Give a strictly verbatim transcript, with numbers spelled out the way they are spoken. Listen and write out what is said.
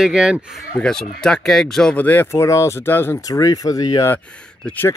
Again, we got some duck eggs over there, four dollars a dozen, three for the uh, the chicken.